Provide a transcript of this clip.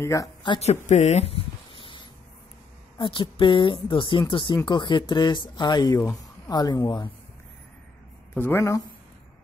Diga HP 205 G3 AIO All in One. Pues bueno.